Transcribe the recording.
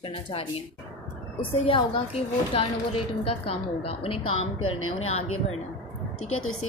करना चाह रही हैं। उससे क्या होगा कि वो turn over rate उनका कम होगा, उन्हें काम करना है, उन्हें आगे बढ़ना है, ठीक है। तो इसे।